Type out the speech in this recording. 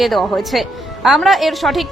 দেওয়া হয়েছে। আমরা এর সঠিক।